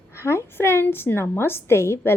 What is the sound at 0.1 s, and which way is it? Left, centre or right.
A woman's voice, left.